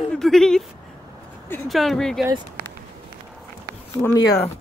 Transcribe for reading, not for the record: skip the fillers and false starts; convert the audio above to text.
Breathe. I'm trying to breathe, guys. Let me.